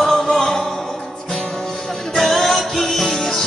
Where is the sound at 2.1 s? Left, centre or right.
Centre.